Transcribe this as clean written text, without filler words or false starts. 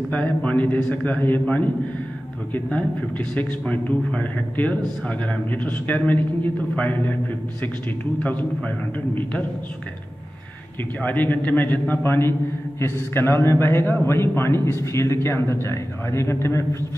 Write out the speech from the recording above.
सकता है, पानी दे सकता है ये पानी। तो कितना है? 56.25 हेक्टेयर्स। अगर हम मीटर स्क्वायर में लिखेंगे तो 5,62,500 मीटर स्क्वायर, क्योंकि आधे घंटे में जितना पानी इस कैनाल में बहेगा वही पानी इस फील्ड के अंदर जाएगा। आधे घंटे में।